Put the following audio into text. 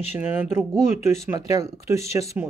На другую, то есть смотря кто сейчас смотрит.